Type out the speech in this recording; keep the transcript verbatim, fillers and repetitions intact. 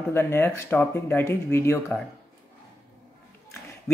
To the next topic, that is video card.